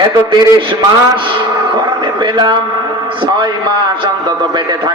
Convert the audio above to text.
এত 30 মাস কোরআনে পেলাম, 6 মাস অন্তত পেটে।